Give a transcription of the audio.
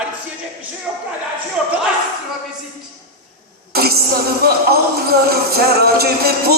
Garipseyecek bir şey yok yani, her şey ortada. Maestro müzik. Fistanımı ağlarım, terakemi.